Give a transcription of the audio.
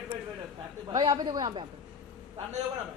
भाई यहाँ पे देखो, यहाँ पे, यहाँ पे। सामने देखो ना।